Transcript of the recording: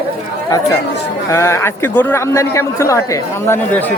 আচ্ছা, আজকে গরুর আমদানি কেমন ছিল হাটে? আমদানি বেশি।